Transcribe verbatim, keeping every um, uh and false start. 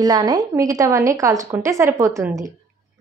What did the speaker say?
ఇలానే మిగతావన్నీ కాల్చుకుంటే సరిపోతుంది.